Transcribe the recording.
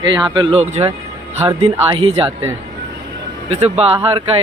यहाँ पे लोग जो है हर दिन आ ही जाते हैं। जैसे बाहर का।